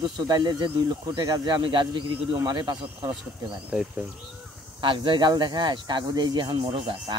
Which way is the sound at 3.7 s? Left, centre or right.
Centre.